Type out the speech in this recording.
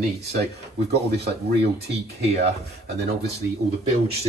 Neat. So we've got all this like real teak here, and then obviously all the bilge.